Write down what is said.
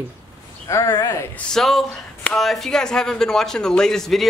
Alright, so if you guys haven't been watching the latest video.